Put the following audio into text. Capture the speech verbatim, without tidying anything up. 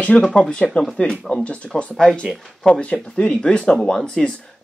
Actually, look at Proverbs chapter number thirty, I'm just across the page here. Proverbs chapter thirty, verse number one says,